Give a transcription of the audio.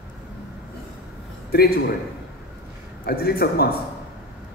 Третий уровень. Отделиться от масс.